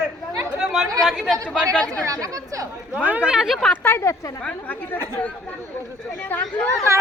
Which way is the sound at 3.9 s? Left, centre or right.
Left.